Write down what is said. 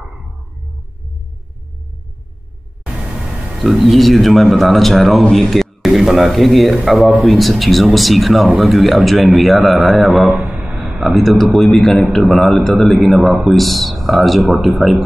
तो ये चीज़ जो मैं बताना चाह रहा हूँ ये केबल बना के कि अब आपको इन सब चीज़ों को सीखना होगा, क्योंकि अब जो NVR आ रहा है, अब आप अभी तक तो कोई भी कनेक्टर बना लेता था, लेकिन अब आपको इस RJ45।